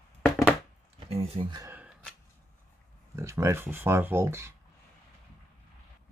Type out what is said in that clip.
Anything that's made for 5 volts.